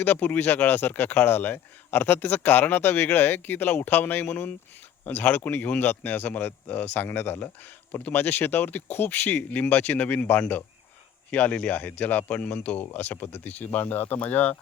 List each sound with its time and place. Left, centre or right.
0.0 s speech: left